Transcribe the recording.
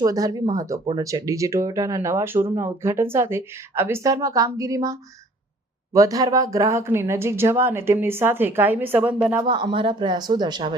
વધારવી મહત્વપૂર્ણ છે. ડીજે ટોયોટાના નવા શોરૂમના ઉદ્ઘાટન સાથે આ વિસ્તારમાં કામગીરીમાં વધારવા, ગ્રાહકની નજીક જવા અને તેમની સાથે કાયમી સંબંધ બનાવવા અમારા પ્રયાસો દર્શાવે.